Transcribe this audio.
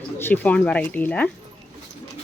Chiffon வெரைட்டியில்.